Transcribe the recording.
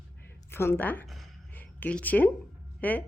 Funda, Gülçin ve